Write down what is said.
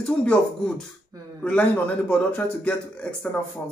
It won't be of good relying on anybody or try to get external funds.